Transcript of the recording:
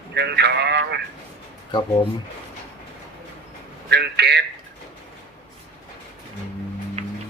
12 ครับผม 17 อืม